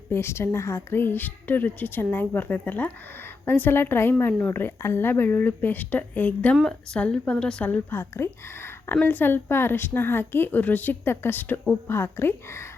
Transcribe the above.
ಪೇಸ್ಟನ್ನು ಹಾಕಿರಿ. ಇಷ್ಟು ರುಚಿ ಚೆನ್ನಾಗಿ ಬರ್ತೈತಲ್ಲ, ಒಂದು ಸಲ ಟ್ರೈ ಮಾಡಿ ನೋಡಿರಿ. ಅಲ್ಲ ಬೆಳ್ಳುಳ್ಳಿ ಪೇಸ್ಟ್ ಏಕ್ದಮ್ ಸ್ವಲ್ಪ ಅಂದ್ರೆ ಸ್ವಲ್ಪ ಹಾಕಿರಿ. ಆಮೇಲೆ ಸ್ವಲ್ಪ ಅರಶಿನ ಹಾಕಿ ರುಚಿಗೆ ತಕ್ಕಷ್ಟು ಉಪ್ಪು ಹಾಕಿರಿ.